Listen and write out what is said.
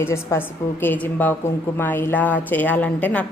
Kgs పసుపు, కేజీంబావు కుంకుమ ఇలా చేయాలంటే నాకు.